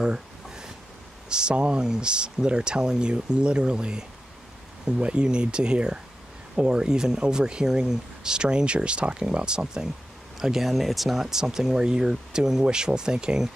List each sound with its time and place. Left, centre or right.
0.0 s a sound: centre
1.3 s speech: centre
10.4 s speech: centre